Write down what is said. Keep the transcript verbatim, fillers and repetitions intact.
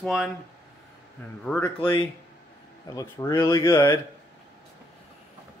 One, and vertically, that looks really good.